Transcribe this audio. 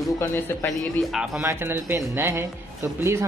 शुरू करने से पहले यदि आप हमारे चैनल पे नए हैं तो प्लीज़।